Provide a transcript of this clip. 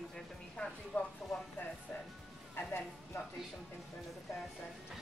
Either of them. You can't do one for one person and then not do something for another person.